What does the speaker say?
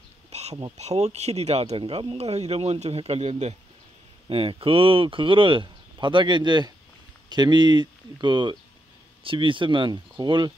뭐 파워킬이라든가 뭔가 이러면 좀 헷갈리는데, 예, 그거를 바닥에 이제 개미 그 집이 있으면 그걸.